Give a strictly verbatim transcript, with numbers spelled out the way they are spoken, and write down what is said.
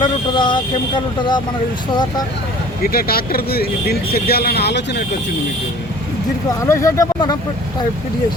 ఉంటుందా, కెమికల్ ఉంటుందా, మనకు ఇస్తుందా? ఇట్లా ట్రాక్టర్ దీనికి సెట్ చేయాలన్న ఆలోచన ఎట్లా వచ్చింది మీకు? దీనికి ఆలోచన అంటే మనం ఫిట్ చేసి.